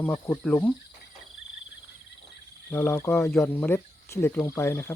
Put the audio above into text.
มาขุดหลุม แล้วเราก็หย่อนเมล็ดขี้เหล็กลงไปนะครับ